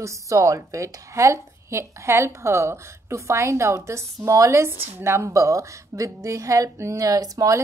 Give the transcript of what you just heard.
To solve it, help her to find out the smallest number with the help smallest.